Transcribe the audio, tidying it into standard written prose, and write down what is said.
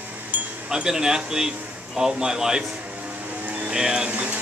I've been an athlete all my life, and